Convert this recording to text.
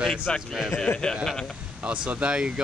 Exactly. Maybe. Yeah. Oh, so there you go.